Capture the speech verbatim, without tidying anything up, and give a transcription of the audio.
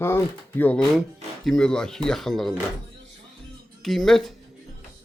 Tam yolun demək olar ki, yaxınlığında. Qiymət.